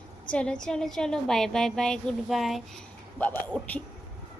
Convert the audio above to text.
চলো চলো চলো, bye bye bye, good bye. বাবা উঠি।